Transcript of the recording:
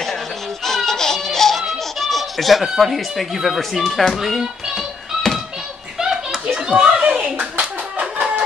Is that the funniest thing you've ever seen, Kathleen? She's crying!